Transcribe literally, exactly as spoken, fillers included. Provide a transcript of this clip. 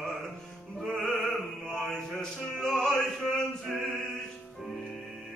Denn manche schleichen sich.